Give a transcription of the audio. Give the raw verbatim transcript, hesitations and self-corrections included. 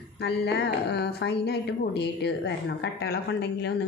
നല്ല ഫൈനായിട്ട് പൊടിയായിട്ട് വരണം. കട്ടകളൊക്കെ ഉണ്ടെങ്കിൽ ഒന്ന്.